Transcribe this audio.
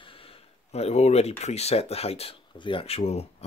Right, I've already preset the height of the actual